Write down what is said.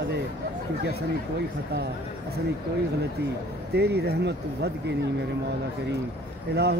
دے، کیونکہ اساں نی کوئی خطا، اساں نی کوئی غلطی تیری رحمت تو ودھ کے نہیں میرے مولا کریم۔ الہ۔